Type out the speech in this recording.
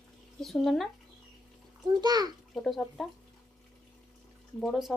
কি সুন্দর না? ছোট সাপটা, বড় সাপ।